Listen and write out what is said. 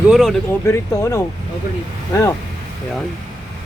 Siguro, nag-overheat to, ano? Overheat. Ano? Ayan.